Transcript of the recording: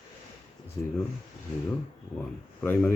0 0 1 primary.